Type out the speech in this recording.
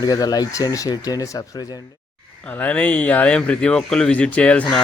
కదా లైక్ చేయండి, షేర్ చేయండి, సబ్స్క్రైబ్ చేయండి. అలానే ఈ ఆలయం ప్రతి ఒక్కరు విజిట్ చేయాల్సిన.